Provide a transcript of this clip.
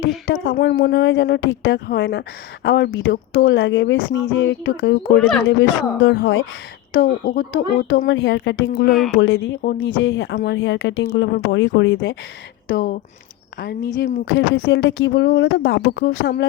ঠিকঠাক আমার মনে হয় যেন ঠিকঠাক হয় না, আবার বিরক্তও লাগে। বেশ নিজে একটু কেউ করে দিলে বেশ সুন্দর হয়। তো ও তো আমার হেয়ার কাটিংগুলো আমি বলে দিই, ও নিজেই আমার হেয়ার কাটিংগুলো আমার বরই করিয়ে দেয়। তো আর নিজের মুখের ফেসিয়ালটা কী বলবো বলো তো, বাবুকেও সামলাতে।